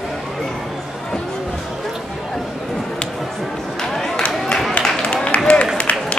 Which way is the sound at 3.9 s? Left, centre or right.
Centre.